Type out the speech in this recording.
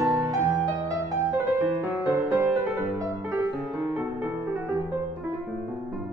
(no speech)